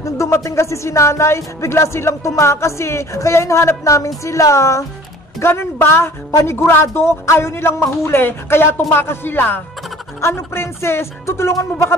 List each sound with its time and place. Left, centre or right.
0.0 s speech: left
5.4 s speech: left